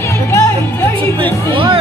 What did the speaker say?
Go, go, you good thing.